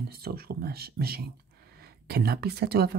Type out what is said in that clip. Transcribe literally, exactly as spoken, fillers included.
Social machine cannot be said to have.